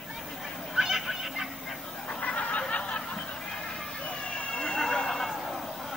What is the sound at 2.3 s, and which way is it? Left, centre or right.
Snicker, left.